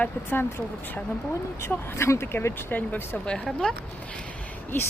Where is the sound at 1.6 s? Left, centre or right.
Left.